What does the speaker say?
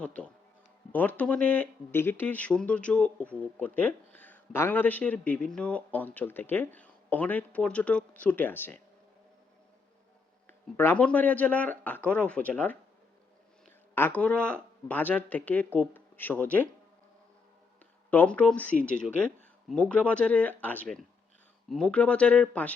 হতো। বর্তমানে দিঘিটির সৌন্দর্য উপভোগ করতে বাংলাদেশের বিভিন্ন অঞ্চল থেকে অনেক পর্যটক ছুটে আসে। ব্রাহ্মণবাড়িয়া জেলার আখাউড়া উপজেলার আখাউড়া বাজার থেকে খুব সহজে টমটম সিএনজি যোগে মোগরা বাজারে আসবেন। মোগরা বাজারের পাশে।